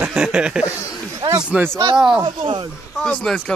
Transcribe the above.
Das ist nice. Ah, das ist nice.